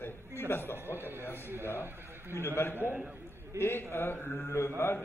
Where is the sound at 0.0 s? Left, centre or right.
Left.